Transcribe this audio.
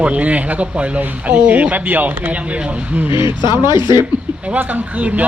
มดไงแล้วก็ปล่อยลง อันนี้คือแป๊บเดียว แป๊บเดียว 310 แต่ว่ากลางคืนนะ